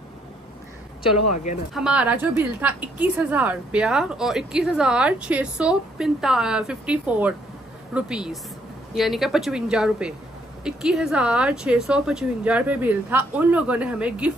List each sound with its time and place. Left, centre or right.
1.1 s speech: left
1.7 s a woman's voice: centre